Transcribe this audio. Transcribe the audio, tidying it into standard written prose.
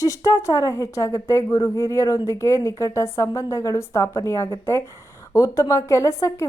ಶಿಷ್ಟಾಚಾರ ಹೆಚ್ಚಾಗುತ್ತೆ. ಗುರು ಹಿರಿಯರೊಂದಿಗೆ ನಿಕಟ ಸಂಬಂಧಗಳು ಸ್ಥಾಪನೆಯಾಗುತ್ತೆ. ಉತ್ತಮ ಕೆಲಸಕ್ಕೆ.